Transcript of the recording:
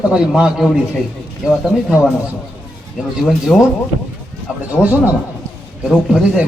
તમારી માં કેવડી થઈ, એવા તમે થવાના છો. એનું જીવન જીવો. આપણે જોવો છો ને આમાં કે રૂપ ફરી જાય.